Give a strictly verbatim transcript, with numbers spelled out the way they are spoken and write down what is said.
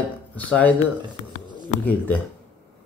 side 이렇게 일 때.